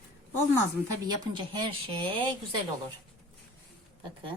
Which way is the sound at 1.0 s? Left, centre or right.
Centre.